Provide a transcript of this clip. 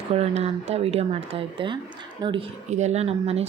ಕೊಳ್ಳೋಣ ಅಂತ ವಿಡಿಯೋ ಮಾಡ್ತಾಯಿದ್ದೆ. ನೋಡಿ, ಇದೆಲ್ಲ ನಮ್ಮ ಮನೆ.